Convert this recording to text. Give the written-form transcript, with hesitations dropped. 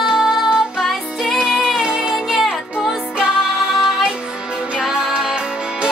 Лопасти, не отпускай меня.